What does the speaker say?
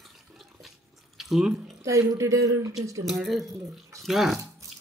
തൈര് കൂട്ടിയിട്ട് ടേസ്റ്റ് ഉണ്ട്. ആ.